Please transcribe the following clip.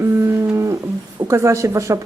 Ukazała się w Warszawce.